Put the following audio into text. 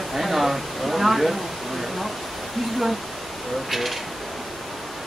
Hang on. Oh, you good? No, he's good. Okay.